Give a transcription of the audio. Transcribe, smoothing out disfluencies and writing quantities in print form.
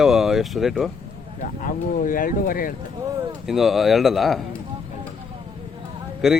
ಎಷ್ಟು ರೇಟು? ಅವು 2.5 ಹೇಳ್ತಾರೆ. ಇನ್ನು ಎರಡಲ್ಲ? ಕರಿ.